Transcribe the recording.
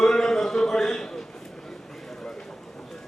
కష్టపడి.